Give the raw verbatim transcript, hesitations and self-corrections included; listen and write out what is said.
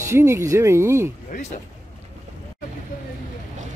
Sini chi se veni? Hai visto?